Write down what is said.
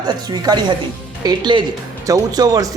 સ્વીકારી હતી. એટલે જ 1400 વર્ષથી.